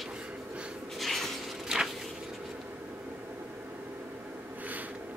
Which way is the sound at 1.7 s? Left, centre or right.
Centre.